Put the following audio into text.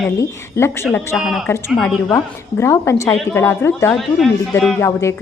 ಲಕ್ಷ ಲಕ್ಷ ಹಣ ಖರ್ಚು ಮಾಡಿರುವ ಗ್ರಾಮ ಪಂಚಾಯಿತಿಗಳ ವಿರುದ್ಧ ದೂರು ನೀಡಿದ್ದರೂ ಯಾವುದೇ.